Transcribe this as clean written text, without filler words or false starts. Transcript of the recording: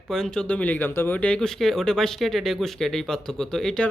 1.14 milligram. তবে ওইটা 21 carat, ওটা 22 ক্যারেট, এটা 21 ক্যারেট, এই পার্থক্য। তো এটার